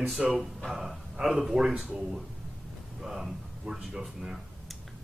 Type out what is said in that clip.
And so, out of the boarding school, where did you go from there?